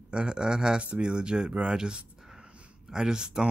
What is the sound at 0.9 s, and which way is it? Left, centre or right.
Speech, centre.